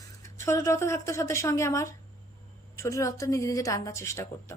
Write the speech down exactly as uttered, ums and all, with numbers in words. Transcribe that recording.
ছোট রথ থাকতো সাথে সঙ্গে আমার, ছোট রথটা নিজে নিজে টানার চেষ্টা করতাম।